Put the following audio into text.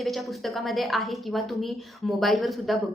पुस्तकामध्ये आहे किंवा तुम्ही मोबाईलवर सुद्धा बघू.